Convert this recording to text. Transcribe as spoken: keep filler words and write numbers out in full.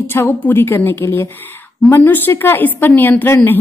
इच्छा को पूरी करने के लिए। मनुष्य का इस पर नियंत्रण नहीं।